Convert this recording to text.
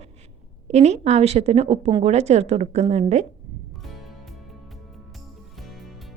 ഇനി ആവശ്യത്തിന് ഉപ്പും കൂടെ ചേർത്ത് കൊടുക്കുന്നുണ്ട്.